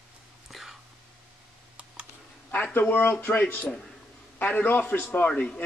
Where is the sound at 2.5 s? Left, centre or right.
Left.